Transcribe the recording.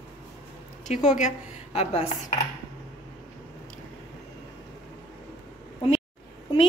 ठीक हो गया। अब बस। उम्मीद।